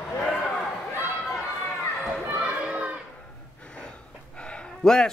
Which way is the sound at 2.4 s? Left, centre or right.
Centre.